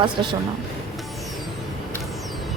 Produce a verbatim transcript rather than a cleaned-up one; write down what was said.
আওয়াজটা শোনো।